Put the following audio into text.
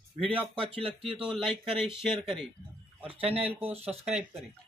Video आपको अच्छी लगती है तो लाइक करें, शेयर करें और चैनल को सब्सक्राइब करें।